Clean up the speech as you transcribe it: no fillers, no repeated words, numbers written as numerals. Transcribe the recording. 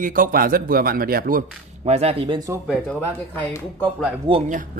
Cái cốc vào rất vừa vặn và đẹp luôn. Ngoài ra thì bên shop về cho các bác cái khay úp cốc loại vuông nhá.